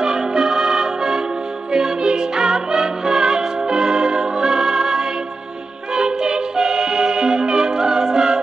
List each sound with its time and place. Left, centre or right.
0.0 s music: centre